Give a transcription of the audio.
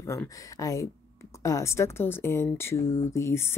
Them. I stuck those into the